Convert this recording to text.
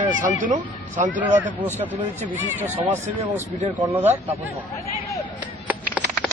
শান্তনুর হাতে পুরস্কার তুলে দিচ্ছে বিশিষ্ট সমাজসেবী এবং স্পিডের কর্ণধার তাপস।